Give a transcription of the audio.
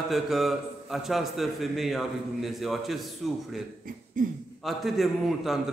Iată că această femeie a lui Dumnezeu, acest suflet, atât de mult a